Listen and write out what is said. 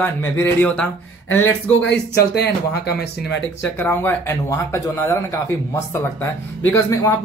मैं भी रेडी होता हूँ and let's go guys, चलते हैं। एंड वहाँ का मैं सिनेमैटिक चेक कराऊंगा एंड वहाँ का जो नजारा ना काफी मस्त लगता है, because मैं वहाँ।